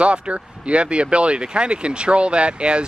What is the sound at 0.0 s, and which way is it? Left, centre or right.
Speech, right.